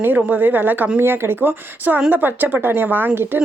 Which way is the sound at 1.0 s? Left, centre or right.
Right.